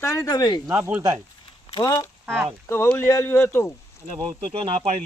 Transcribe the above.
નહીં તમે. ના ભૂલતા. હો. હા. તો વહુ લઈ આવ્યું હોય તો. એટલે બહુ તો ચો ના પાડી.